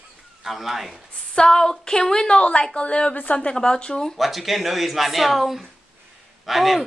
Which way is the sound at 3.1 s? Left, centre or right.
Left.